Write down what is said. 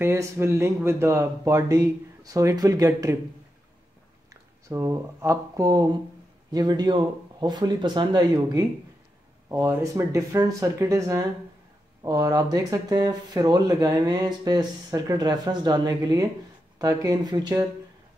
Face will link with the body, so it will get trip. So आपको ये video hopefully पसंद आई होगी और इसमें डिफरेंट सर्किट्स हैं और आप देख सकते हैं फिरोल लगाए हुए हैं इस पर सर्किट रेफरेंस डालने के लिए, ताकि इन फ्यूचर।